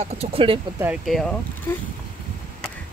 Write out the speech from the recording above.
다크 초콜릿부터 할게요.